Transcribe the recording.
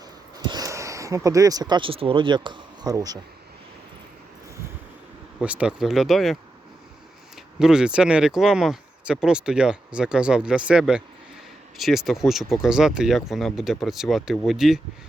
Ну, подивився, качество вроде як хороше. Ось так виглядає. Друзі, це не реклама, це просто я заказав для себе. Чисто хочу показати, як вона буде працювати в воді.